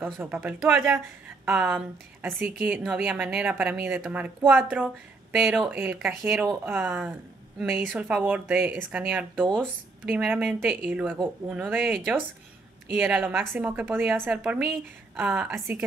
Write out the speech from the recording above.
O papel toalla. Así que no había manera para mí de tomar cuatro, pero el cajero me hizo el favor de escanear dos primeramente y luego uno de ellos. Y era lo máximo que podía hacer por mí. Así que